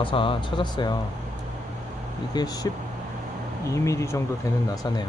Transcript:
나사 찾았어요. 이게 12mm 정도 되는 나사네요.